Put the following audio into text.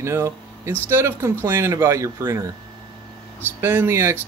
You know, instead of complaining about your printer, spend the